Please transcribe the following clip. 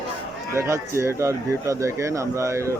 দেখাচ্ছি, এটার ভিউটা দেখেন। আমরা এর।